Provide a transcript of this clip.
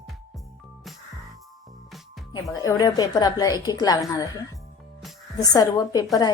हे बघा, एवढे पेपर आपल्याला एक एक लागणार आहे. सर्व पेपर आहे.